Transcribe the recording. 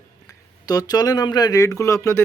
তো চলেন আমরা রেটগুলো আপনাদের।